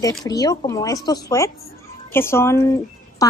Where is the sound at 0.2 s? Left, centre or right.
Centre.